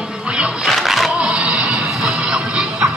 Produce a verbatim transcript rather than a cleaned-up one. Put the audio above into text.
我有神功，我有一。